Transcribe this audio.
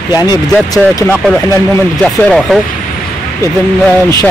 يعني بدات كما نقولوا حنا المؤمن بدا في روحه. إذا.